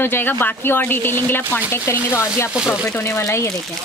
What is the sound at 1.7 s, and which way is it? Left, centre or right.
Speech, left.